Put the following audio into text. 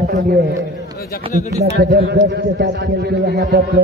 के लिए इतना जबरदस्त के साथ खेल के यहाँ पर।